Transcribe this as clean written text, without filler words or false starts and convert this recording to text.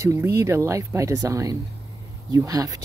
To lead a life by design, you have